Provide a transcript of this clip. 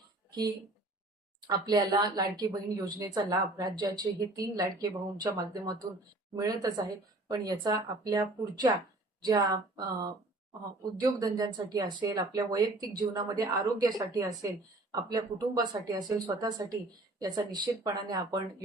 की आपल्याला लाडकी बहीण योजनेचा लाभ राज्याचे हे तीन लाडके भाऊंच्या माध्यमातून मिळतच आहे, पण याचा आपल्या पुढच्या ज्या उद्योगधंद्यांसाठी असेल, आपल्या वैयक्तिक जीवनामध्ये आरोग्यासाठी असेल, आपल्या कुटुंबासाठी असेल, स्वतःसाठी याचा निश्चितपणाने आपण.